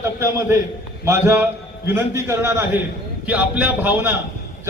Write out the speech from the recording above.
टप्प्यामध्ये माझ्या विनंती करणार आहे की आपल्या भावना.